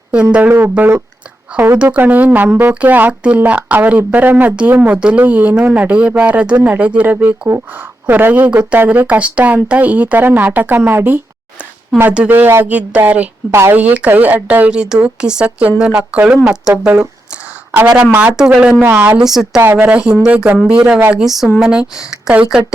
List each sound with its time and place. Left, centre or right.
0.1 s speech: centre
12.3 s speech: right
13.5 s speech: right
13.7 s speech: centre
14.7 s speech: centre
18.3 s speech: centre
18.9 s speech: right
19.1 s speech: centre
19.7 s speech: centre